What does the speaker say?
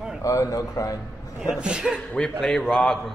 No crying. We play rock.